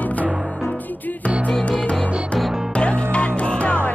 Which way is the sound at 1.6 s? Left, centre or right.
Centre.